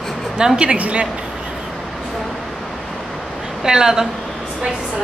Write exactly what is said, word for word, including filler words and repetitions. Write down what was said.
Nam ki thakisile? Kaila to. Spicy.